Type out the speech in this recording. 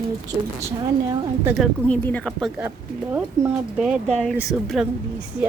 YouTube channel. Ang tagal kong hindi nakapag-upload, mga be, dahil sobrang busy.